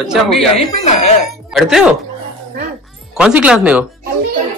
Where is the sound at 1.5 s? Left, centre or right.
Centre.